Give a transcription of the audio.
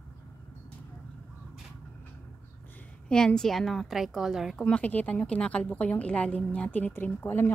Ayan si ano, tricolor. Kung makikita nyo, kinakalbo ko yung ilalim niya. Tinitrim ko. Alam nyo.